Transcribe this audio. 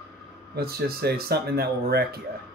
Let's just say something that will wreck you.